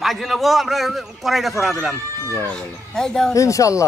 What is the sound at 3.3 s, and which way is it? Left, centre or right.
Speech, left.